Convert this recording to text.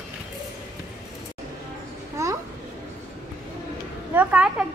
Huh? Look, I.